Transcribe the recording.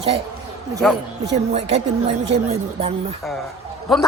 ใช่ ไม่ใช่มวยแค่เป็นมวยไม่ใช่มวยดุดันนะ ผม